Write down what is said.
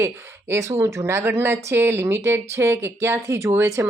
એ શું જુનાગઢના જ છે, લિમિટેડ છે કે ક્યાંથી જોવે છે?